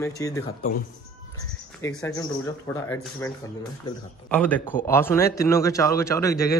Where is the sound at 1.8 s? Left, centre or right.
Centre.